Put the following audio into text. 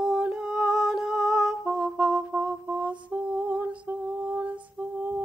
Ля, ля, фа, фа, фа, фа, соль, соль, соль.